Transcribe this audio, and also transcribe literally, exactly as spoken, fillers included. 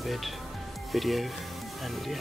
Video, and yeah.